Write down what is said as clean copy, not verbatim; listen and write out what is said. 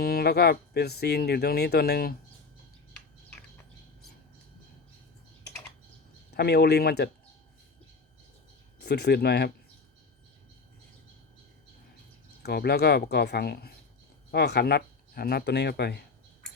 แล้วก็เป็นซีลอยู่ตรงนี้ตัวหนึ่ง ถ้ามีโอลิงมันจะ ฝืดๆหน่อยครับ กรอบแล้วก็ประกอบฝั่ง ก็ขันน็อตตัวนี้เข้าไป